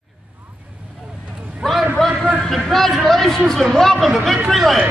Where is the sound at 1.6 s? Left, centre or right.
Centre.